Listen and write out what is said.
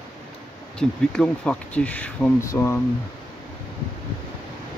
Die Entwicklung faktisch von so einem